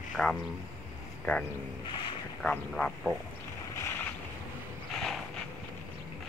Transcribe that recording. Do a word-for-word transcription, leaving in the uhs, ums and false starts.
Sekam dan sekam lapuk.